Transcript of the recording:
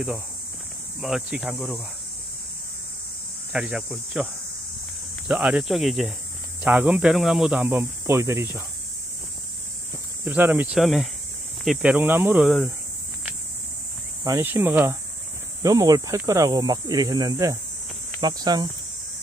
도 멋지게 한 그루가 자리 잡고 있죠. 저 아래쪽에 이제 작은 배롱나무도 한번 보여드리죠. 집사람이 처음에 이 배롱나무를 많이 심어가 묘목을 팔 거라고 막 이렇게 했는데 막상